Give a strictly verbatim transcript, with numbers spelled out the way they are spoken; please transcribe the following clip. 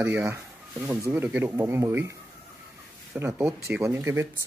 Thì vẫn còn giữ được cái độ bóng mới rất là tốt, chỉ có những cái vết.